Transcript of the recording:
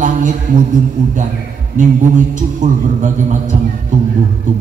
Langit mudun udan, ning bumi cukul berbagai macam tumbuh.